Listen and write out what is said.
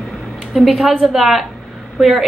And because of that, we are